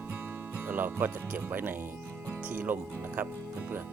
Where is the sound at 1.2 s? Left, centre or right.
Right.